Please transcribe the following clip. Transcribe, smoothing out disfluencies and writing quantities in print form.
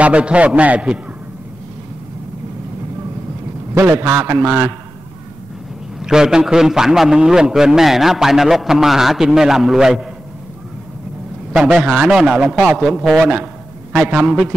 เราไปโทษแม่ผิด ก็เลยพากันมา เกิดกลางคืนฝันว่ามึงล่วงเกินแม่นะไปนรกทำมาหากินไม่ร่ำรวย ต้องไปหาโน่นน่ะหลวงพ่อสวนโพน่ะให้ทำพิธี